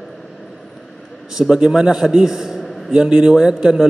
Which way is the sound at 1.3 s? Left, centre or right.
Centre.